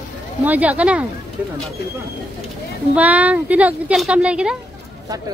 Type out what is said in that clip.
ᱢᱚᱡᱟᱜ ᱠᱟᱱᱟ? ᱵᱟᱝ, ᱛᱤᱱᱟᱹᱜ, ᱪᱮᱫ ᱞᱮᱠᱟᱢ ᱞᱟᱹᱭ ᱠᱮᱫᱟ? 60 ᱴᱟᱠᱟ᱾